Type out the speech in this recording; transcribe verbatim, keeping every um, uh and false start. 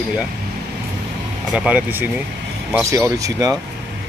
Ya. Ada baret di sini, masih original.